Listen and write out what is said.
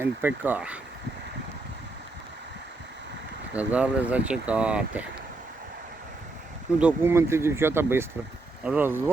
НПК. Сказали зачекати. Ну, документи дівчата швидко. Раз, два.